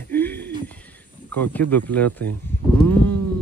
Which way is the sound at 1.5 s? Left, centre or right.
Centre.